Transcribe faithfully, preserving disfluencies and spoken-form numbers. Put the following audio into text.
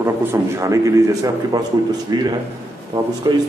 आपको समझाने के लिए, जैसे आपके पास कोई तस्वीर है तो आप उसका इस।